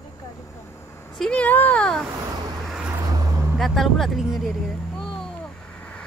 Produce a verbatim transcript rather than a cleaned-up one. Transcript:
Sini lah. Gatal pula telinga dia dia. Oh.